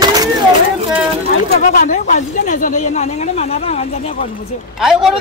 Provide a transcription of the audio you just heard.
Ai, baba, kwanda kwanzia nesa ndaye na nengane 500 kanza ne kwa mũseo. Ai, kwa.